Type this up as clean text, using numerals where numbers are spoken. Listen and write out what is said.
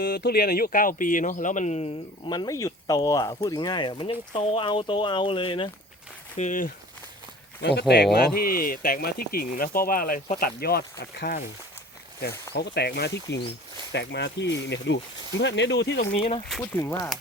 ทุเรียนอายุ 9 ปีเนาะแล้วมันไม่หยุดโตอ่ะพูดง่ายๆอ่ะมันยังโตเอาโตเอาเลยนะ คือ มันก็แตกมาที่กิ่งนะเพราะว่าอะไรเพราะตัดยอดตัดข้าง เนี่ยเขาก็แตกมาที่กิ่ง แตกมาที่เนี่ยดูเพื่อนเนี่ยดูที่ตรงนี้นะพูดถึงว่า